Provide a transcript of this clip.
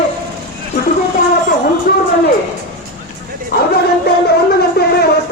ಚಿಟಗುಪ್ಪ ಮತ್ತು ಹುಣಸೂರಿನಲ್ಲಿ ಅರ್ಧ ಗಂಟೆಯಿಂದ 1 ಗಂಟೆಯವರೆಗೆ.